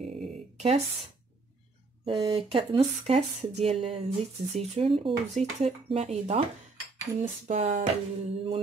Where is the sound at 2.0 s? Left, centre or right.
Centre.